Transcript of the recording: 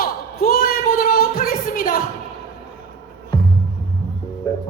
구호해 보도록 하겠습니다.